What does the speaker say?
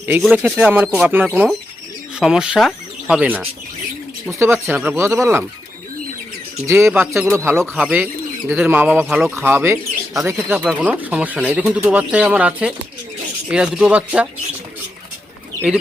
এইগুলোর ক্ষেত্রে আপনার কোনো সমস্যা হবে না। বুঝতে পারছেন? আপনার বোঝাতে পারলাম? যে বাচ্চাগুলো ভালো খাবে, যাদের মা বাবা ভালো খাওয়াবে, তাদের ক্ষেত্রে আপনার কোনো সমস্যা নেই। দেখুন দুটো বাচ্চাই আমার আছে, এরা দুটো বাচ্চা, এই।